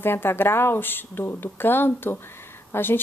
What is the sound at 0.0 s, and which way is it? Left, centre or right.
A woman's voice, left.